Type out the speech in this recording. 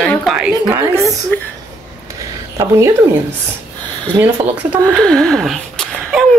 Em paz, mas tá bonito, meninas. As meninas falaram que você tá muito lindo, mano. É um